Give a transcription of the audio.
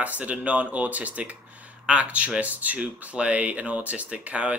Casted a non-autistic actress to play an autistic character.